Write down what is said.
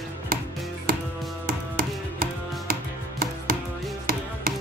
(no speech)